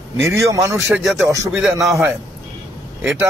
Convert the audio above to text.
নিরীহ মানুষের যাতে অসুবিধা না হয়, এটা।